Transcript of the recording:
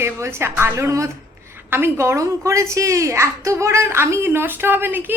বলছে আলুর মতো। আমি গরম করেছি, এত বড় আমি নষ্ট হবে নাকি?